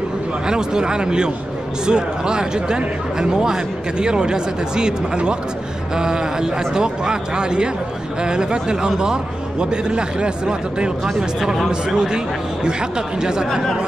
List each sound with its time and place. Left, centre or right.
0.5 s a man's voice: centre